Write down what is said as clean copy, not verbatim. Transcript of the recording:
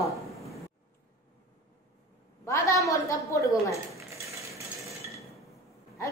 பாதாம் 1 கப் போட்டுக்கோங்க.